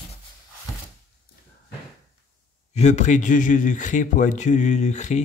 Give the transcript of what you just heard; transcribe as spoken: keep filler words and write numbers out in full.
Je prie Dieu Jésus-Christ pour être Dieu Jésus-Christ.